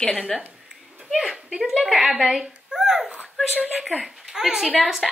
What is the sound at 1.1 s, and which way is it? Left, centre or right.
Speech, centre.